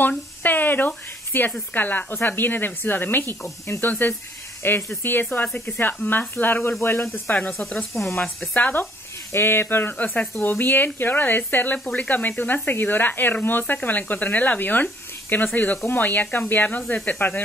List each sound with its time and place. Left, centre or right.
0.4 s a sound: left
1.7 s speech: left
6.8 s speech: left
7.3 s speech: left
7.9 s speech: centre
8.5 s speech: left
9.3 s speech: left
9.9 s speech: left
11.7 s speech: left